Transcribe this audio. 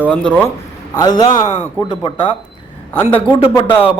வந்துடும். அதுதான் கூட்டுப்பட்டா. அந்த கூட்டுப்பட்டா.